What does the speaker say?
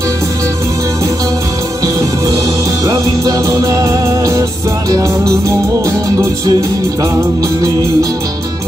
La vita non è stare al mondo 100 anni.